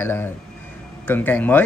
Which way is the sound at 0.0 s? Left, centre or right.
Centre.